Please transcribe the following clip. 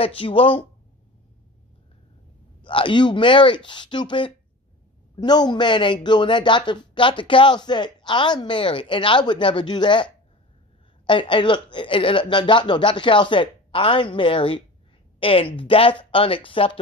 Bet you won't. You married, stupid. No man ain't doing that. Dr. Cal said, I'm married, and I would never do that. And look, no, Dr. Cal said, I'm married, and that's unacceptable.